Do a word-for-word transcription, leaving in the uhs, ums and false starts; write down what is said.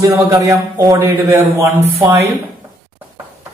നമുക്കറിയാം ordered pair one five.